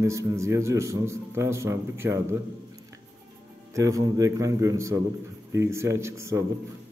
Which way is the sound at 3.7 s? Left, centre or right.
Centre.